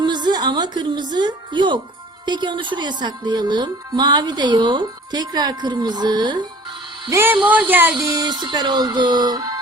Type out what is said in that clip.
Kırmızı ama kırmızı yok. Peki onu şuraya saklayalım. Mavi de yok. Tekrar kırmızı. Ve mor geldi. Süper oldu.